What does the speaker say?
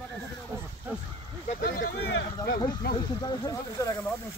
بدل إيدك.